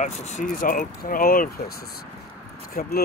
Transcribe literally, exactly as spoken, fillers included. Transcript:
So she's all kind of all over the place. It's, it's a couple.